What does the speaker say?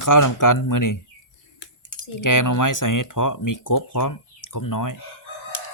ข้าวนำกันมื้อนี้ แกงหน่อไม้ใส่เห็ดเผาะ มีกบพร้อม กบน้อย